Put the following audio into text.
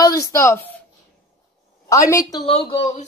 Other stuff. I make the logos.